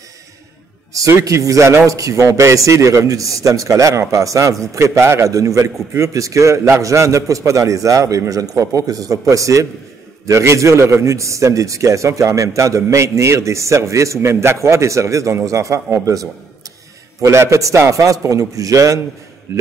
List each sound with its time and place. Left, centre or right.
1.2 s a man's voice: right